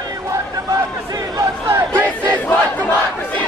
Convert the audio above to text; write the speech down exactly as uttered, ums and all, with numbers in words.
What democracy looks like. This is what democracy.